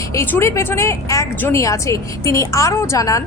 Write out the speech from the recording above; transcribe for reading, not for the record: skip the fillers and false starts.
এই চুরির পেছনে একজনই আছে। তিনি আরও জানান।